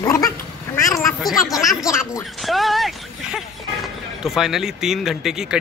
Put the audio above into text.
बुरबक हमारा लस्सी का गिलास गिरा दिया। तो फाइनली 3 घंटे की कड़ी।